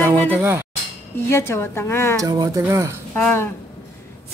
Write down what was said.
Jawa Tengah. Iya, Jawa Tengah. Jawa Tengah. Ah.